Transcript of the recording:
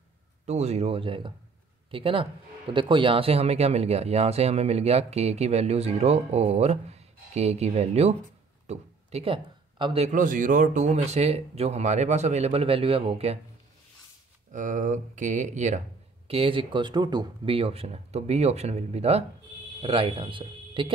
2 0 हो जाएगा, ठीक है ना। तो देखो यहाँ से हमें क्या मिल गया, यहाँ से हमें मिल गया k की वैल्यू 0 और k की वैल्यू 2, ठीक है। अब देख लो 0 और 2 में से जो हमारे पास अवेलेबल वैल्यू है वो क्या है, k, ये रहा, k is equals to 2, B option है, तो B option will be the right answer, ठीक है।